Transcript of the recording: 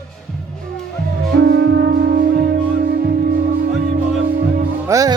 এই।